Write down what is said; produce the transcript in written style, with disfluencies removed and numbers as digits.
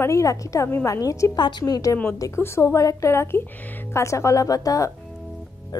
এই রাখিটা আমি বানিয়েছি 5 মিনিটের মধ্যে। খুব সোভার একটা রাখি, কাঁচা কলা পাতা।